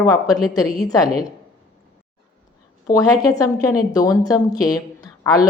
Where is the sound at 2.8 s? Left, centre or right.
Centre.